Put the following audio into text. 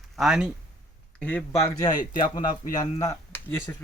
आणि हे बाग जे आहे ते आपण यांना यशस्वी.